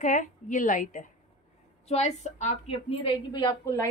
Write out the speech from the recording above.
है, ये लाइट है। चॉइस आपकी अपनी रहेगी भाई, आपको लाइट।